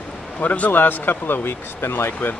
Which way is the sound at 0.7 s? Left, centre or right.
Left.